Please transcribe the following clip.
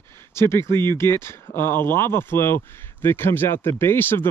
Typically you get a lava flow that comes out the base of the